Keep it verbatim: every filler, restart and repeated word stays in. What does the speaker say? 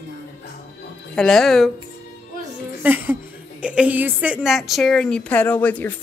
Hello? What is this? You sit in that chair and you pedal with your